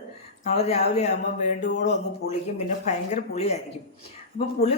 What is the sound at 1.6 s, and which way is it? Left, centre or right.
Speech, left.